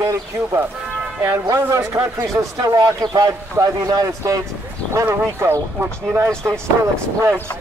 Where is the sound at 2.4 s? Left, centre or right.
Right.